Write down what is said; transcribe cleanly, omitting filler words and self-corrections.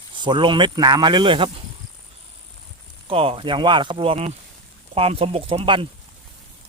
ฝนลงเม็ดหนามาเรื่อยๆครับ ก็อย่างว่าแหละครับรวง ความสมบุกสมบัน